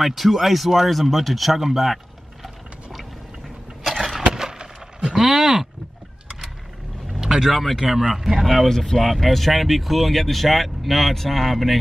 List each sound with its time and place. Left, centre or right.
0.0 s speech: centre
2.4 s a sound: centre
4.4 s wood: right
5.1 s speech: centre
7.1 s vehicle: right
7.5 s speech: centre
8.0 s speech: centre
8.4 s speech: centre